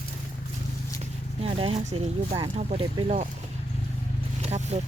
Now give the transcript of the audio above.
แนวใดเฮาสิได้อยู่บ้านเฮาบ่ได้ไปเลาะ ขับรถ